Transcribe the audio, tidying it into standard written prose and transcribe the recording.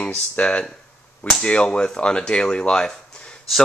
That we deal with on a daily life. So.